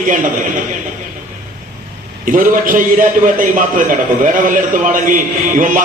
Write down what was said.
േണ്ടത്. ഇതൊരു പക്ഷേ ഈരാറ്റുപേട്ടയിൽ മാത്രമേ നടക്കൂ. വേറെ വല്ലയിടത്തുമാണെങ്കിൽ ഇവന്മാർ.